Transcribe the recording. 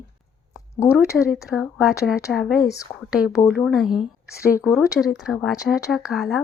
गुरुचरित्र वाचनाच्या वेळेस खोटे बोलू नये. श्री गुरुचरित्र वाचनाच्या काला.